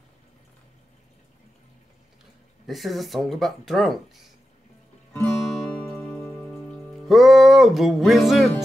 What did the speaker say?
This is a song about drones. Oh, the wizards.